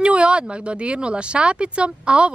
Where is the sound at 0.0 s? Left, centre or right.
Right.